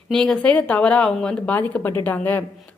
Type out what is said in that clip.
நீங்கள் செய்த தவறாக அவங்க வந்து பாதிக்கப்பட்டுட்டாங்க.